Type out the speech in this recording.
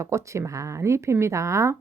꽃이 많이 핍니다.